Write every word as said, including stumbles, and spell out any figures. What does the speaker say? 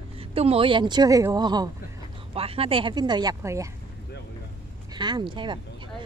都冇人出去喎。哇！我哋喺邊度入去啊？唔使入去㗎。吓，唔使入。